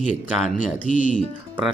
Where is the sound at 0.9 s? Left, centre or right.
Left.